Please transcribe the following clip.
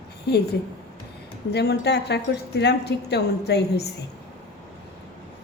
এই যে যেমনটা আশা করছিলাম ঠিক তেমনটাই হয়েছে।